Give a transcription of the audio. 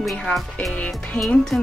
We have a paint and